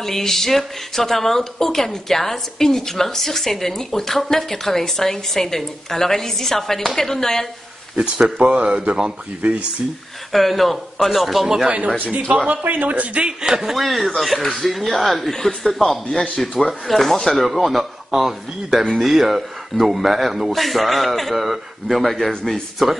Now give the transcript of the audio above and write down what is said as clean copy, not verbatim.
Les jupes sont en vente au Kamikaze, uniquement sur Saint-Denis, au 3985 Saint-Denis. Alors allez-y, ça va faire des beaux cadeaux de Noël. Et tu fais pas de vente privée ici? Non. Oh non, parle-moi pas une autre idée. Parle-moi pas une autre idée. Oui, ça serait génial. Écoute, c'est tellement bien chez toi, tellement chaleureux. On a envie d'amener nos mères, nos sœurs, venir magasiner ici. Tu aurais